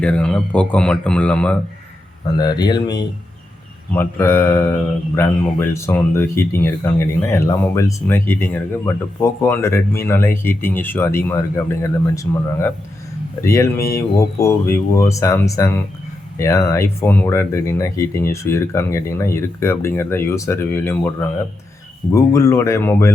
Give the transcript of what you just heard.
இருக்காங்க. போக்கோ மட்டும் இல்லாமல் அந்த ரியல்மி மற்ற பிராண்ட் மொபைல்ஸும் வந்து ஹீட்டிங் இருக்கான்னு கேட்டிங்கன்னா எல்லா மொபைல்ஸுமே ஹீட்டிங் இருக்குது. But Poco and ரெட்மினாலே heating issue அதிகமாக இருக்குது அப்படிங்கிறத மென்ஷன் பண்ணுறாங்க. ரியல்மி, ஓப்போ, விவோ, சாம்சங், ஏன் ஐஃபோன் கூட எடுத்துக்கிட்டிங்கன்னா ஹீட்டிங் இஷ்யூ இருக்கான்னு கேட்டிங்கன்னா இருக்குது அப்படிங்கிறத யூசர் ரிவ்யூலேயும் போடுறாங்க. கூகுளோடைய மொபைல்.